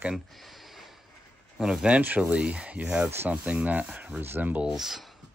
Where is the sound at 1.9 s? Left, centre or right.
Right.